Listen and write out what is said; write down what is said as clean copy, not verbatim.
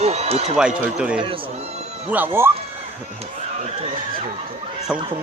오토바이 절도래. 뭐라고? 성폭.